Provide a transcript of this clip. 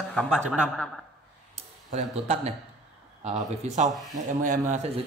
Cắm 3.5. Sau đây em Tuấn tắt này. Về phía sau em sẽ giới.